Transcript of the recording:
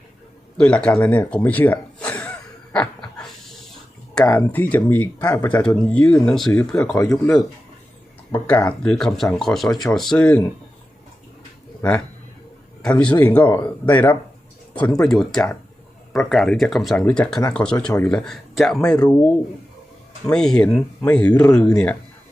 โดยหลักการแล้วเนี่ยผมไม่เชื่อ การที่จะมีภาคประชาชนยื่นหนังสือเพื่อขอยกเลิก ประกาศหรือคำสั่งคสช.ซึ่ง นะ ท่านวิษณุเองก็ได้รับผลประโยชน์จากประกาศหรือจากคำสั่งหรือจากคณะคสช.อยู่แล้ว จะไม่รู้ ไม่เห็นไม่หือรือเนี่ย